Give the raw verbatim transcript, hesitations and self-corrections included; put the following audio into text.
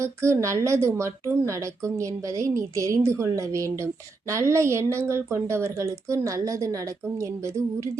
உனக்கு நல்லது மட்டும் நடக்கும் என்பதை நீ தெரிந்து கொள்ள வேண்டும். நல்ல எண்ணங்கள் கொண்டவர்களுக்கு நல்லது நடக்கும் என்பது உறுதி.